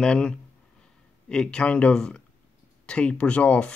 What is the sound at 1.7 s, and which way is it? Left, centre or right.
Speech, left.